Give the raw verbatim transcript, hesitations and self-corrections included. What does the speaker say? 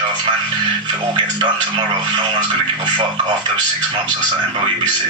If man, if it all gets done tomorrow, no one's gonna give a fuck after six months or something, bro. You be sitting.